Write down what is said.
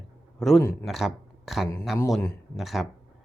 รุ่นนะครับขันน้ำมนต์นะครับ